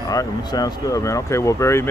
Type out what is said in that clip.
All right, sounds good, man. Okay, well, very.